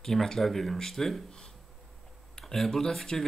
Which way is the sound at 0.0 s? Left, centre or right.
Centre.